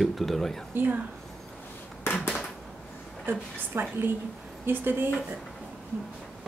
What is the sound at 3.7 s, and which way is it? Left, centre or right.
A woman's voice, right.